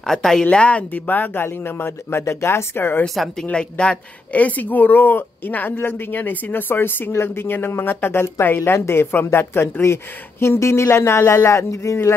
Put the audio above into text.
Thailand, 'di ba? Galing ng Madagascar or something like that. Eh siguro inaano lang din yan eh, sinosourcing lang din yan ng mga taga Thailand eh from that country. Hindi nila nalala, hindi nila.